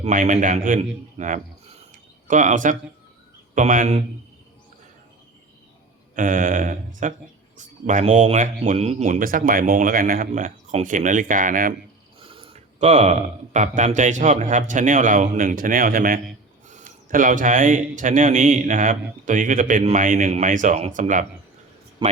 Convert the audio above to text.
ไมค์มันดังขึ้นนะครับ ก็เอาสัก ประมาณ สัก บ่ายโมงนะหมุนหมุนไปสักบ่ายโมงแล้วกันนะครับของเข็มนาฬิกานะครับ ก็ปรับตามใจชอบนะครับ channel เรา1 channel ใช่ไหม ถ้าเราใช้ channel นี้นะครับ ตัวนี้ก็จะเป็นไมค์1ไมค์2สำหรับ